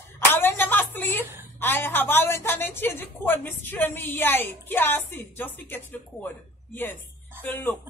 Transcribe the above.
And when them asleep, I have all went and then change the code, me strain me eye. Can't see, just to catch the code. Yes, to look.